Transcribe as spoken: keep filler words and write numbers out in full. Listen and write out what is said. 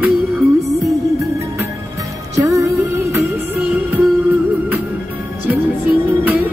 呼吸，这里的幸福，沉静的。